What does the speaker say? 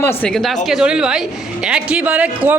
আছে, কিন্তু আজকে জলিল ভাই একেবারে কম।